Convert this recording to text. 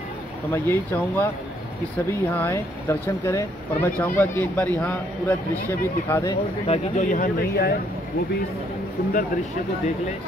तो मैं यही चाहूँगा कि सभी यहाँ आएँ, दर्शन करें और मैं चाहूँगा कि एक बार यहाँ पूरा दृश्य भी दिखा दें ताकि जो यहाँ नहीं आए वो भी इस सुंदर दृश्य को देख लें।